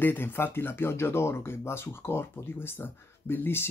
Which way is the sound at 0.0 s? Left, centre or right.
Left.